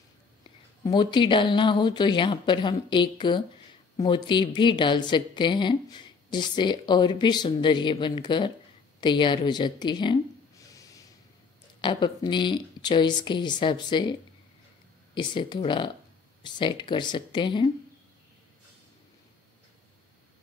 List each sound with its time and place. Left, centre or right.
0.8 s a woman's voice: centre
10.8 s snort: centre
11.8 s a woman's voice: centre
15.1 s a woman's voice: centre